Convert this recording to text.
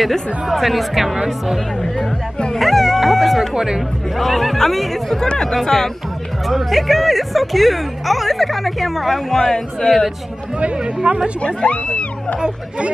This is Tenny's camera, so I hope it's recording. Oh, I mean, it's recording at the top. Hey guys, it's so cute. Oh, this is the kind of camera I want. Yeah, wait, how much was it? Oh,